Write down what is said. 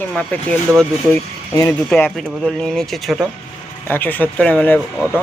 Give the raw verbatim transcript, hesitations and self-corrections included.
মাপে তেল দেবো দুটোই, ওই জন্য দুটো অ্যাপিড বোতল নিয়ে নিচ্ছি ছোটো, একশো সত্তর এম এল ওটো।